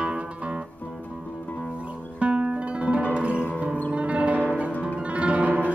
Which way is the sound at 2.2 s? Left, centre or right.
Right.